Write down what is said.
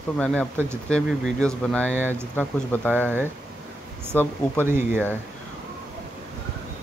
तो मैंने अब तक जितने भी वीडियोस बनाए हैं, जितना कुछ बताया है, सब ऊपर ही गया है।